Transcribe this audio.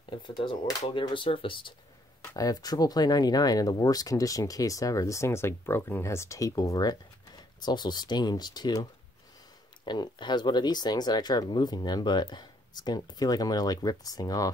If it doesn't work, I'll get it resurfaced. I have TriplePlay 99 in the worst condition case ever. This thing is like broken and has tape over it. It's also stained too. And has one of these things, and I tried moving them, but it's gonna feel like I'm gonna like rip this thing off.